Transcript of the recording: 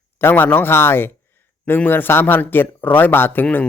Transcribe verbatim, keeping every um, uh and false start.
จังหวัดหนองคาย หนึ่งหมื่นสามพันเจ็ดร้อย บาทถึง